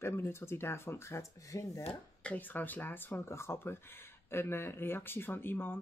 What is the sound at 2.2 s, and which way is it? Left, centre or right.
Speech, left.